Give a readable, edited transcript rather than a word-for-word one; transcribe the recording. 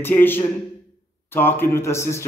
Meditation, talking with a sister.